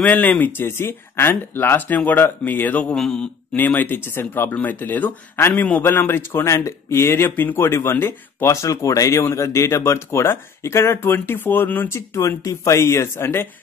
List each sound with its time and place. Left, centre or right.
0.0 s speech: centre
3.0 s mantra: centre
3.5 s speech: left
11.9 s speech: left